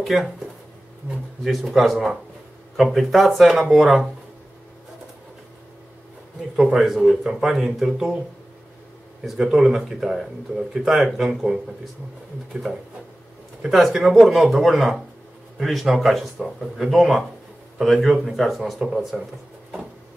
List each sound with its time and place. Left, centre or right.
0.0 s speech: centre
6.5 s speech: centre
9.2 s speech: centre
13.6 s speech: centre